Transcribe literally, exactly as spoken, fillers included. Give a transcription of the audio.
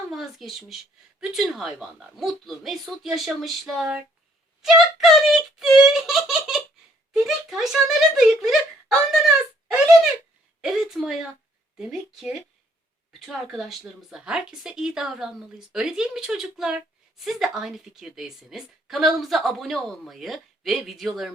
Vazgeçmiş. Bütün hayvanlar mutlu mesut yaşamışlar. Çok komikti. Demek tavşanların bıyıkları ondan az, öyle mi? Evet Maya. Demek ki bütün arkadaşlarımıza, herkese iyi davranmalıyız. Öyle değil mi çocuklar? Siz de aynı fikirdeyseniz kanalımıza abone olmayı ve videolarımızı